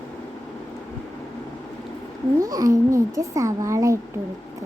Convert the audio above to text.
ഇനി അരിഞ്ഞു വെച്ച സവാള ഇട്ട് കൊടുക്കുക.